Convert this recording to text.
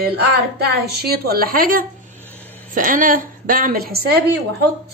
القعر بتاعها يشيط ولا حاجة. فأنا بعمل حسابي واحط.